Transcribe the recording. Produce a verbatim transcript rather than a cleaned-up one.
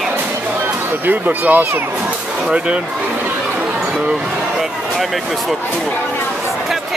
The dude looks awesome. Right, dude? Boom. But I make this look cool.